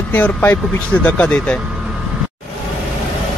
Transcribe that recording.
और पाइप को पीछे से धक्का देता है।